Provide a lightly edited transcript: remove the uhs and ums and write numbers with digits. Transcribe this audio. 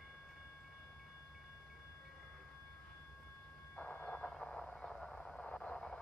(no speech)